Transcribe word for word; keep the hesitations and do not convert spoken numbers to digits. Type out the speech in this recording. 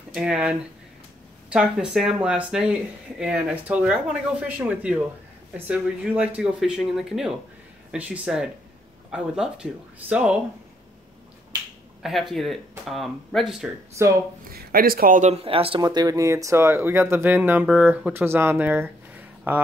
And talking to Sam last night, and I told her, I want to go fishing with you. I said, would you like to go fishing in the canoe? And she said, I would love to. So I have to get it um, registered. So I just called them, asked them what they would need. So I, we got the V I N number, which was on there.